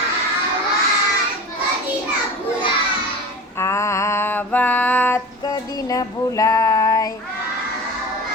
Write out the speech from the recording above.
આ વાત કદી ન ભૂલાય.